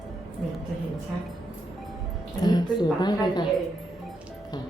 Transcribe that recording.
เนี่ยจะเห็นชัด อันนี้เพิ่ง สวยมากเลยค่ะ ปักข้างเดียวเอง ค่ะ